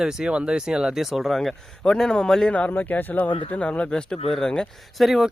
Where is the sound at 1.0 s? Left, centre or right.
Centre.